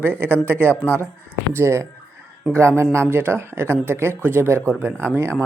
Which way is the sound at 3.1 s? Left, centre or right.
Right.